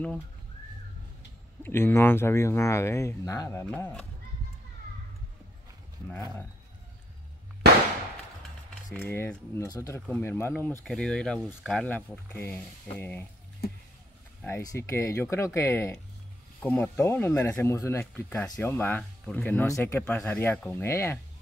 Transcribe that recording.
No. Y no han sabido nada de ella. Nada, nada. Nada. Sí, nosotros con mi hermano hemos querido ir a buscarla porque ahí sí que yo creo que como todos nos merecemos una explicación, va, porque no sé qué pasaría con ella.